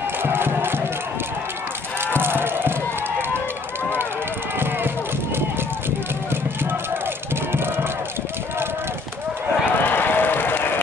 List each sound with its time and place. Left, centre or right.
0.2 s music: right
2.1 s music: right
9.8 s applause: left